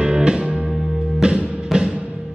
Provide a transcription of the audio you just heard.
(no speech)